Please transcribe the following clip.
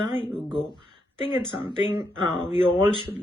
You go. I think it's something we all should.